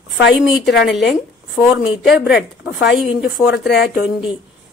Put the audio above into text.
5 metre ആണ് length, 4 metre breadth. അപ്പൊ 5 into 4 എത്രയാ? 20.